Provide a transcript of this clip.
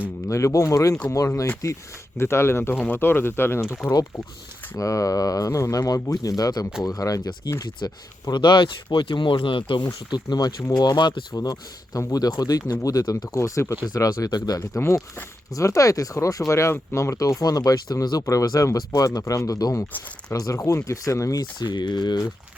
На будь-якому ринку можна знайти деталі на того мотора, деталі на ту коробку. Ну, на майбутнє, да, там, коли гарантія скінчиться, продать потім можна, тому що тут нема чому ламатись, воно там буде ходити, не буде там такого сипати зразу і так далі. Тому звертайтесь, хороший варіант, номер телефону бачите внизу, привеземо безплатно прямо додому. Розрахунки, все на місці.